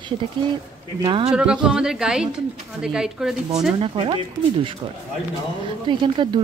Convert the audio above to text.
সেটাকে না ছোট কাকু আমাদের গাইড করে দিচ্ছে। বর্ণনা করা খুবই দুষ্কর। তো এখানকার।